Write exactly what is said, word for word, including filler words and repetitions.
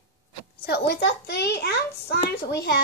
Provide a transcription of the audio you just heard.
So with the three ounce slimes, we have.